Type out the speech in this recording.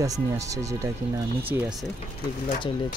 গাছ নিয়ে আসছে, যেটা কিনা নিচেই আছে। এগুলা চাইলে।